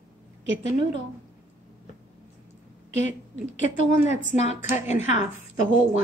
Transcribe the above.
Get the noodle. Get the one that's not cut in half, the whole one.